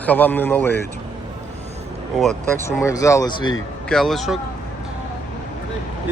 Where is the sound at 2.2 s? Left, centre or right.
Centre.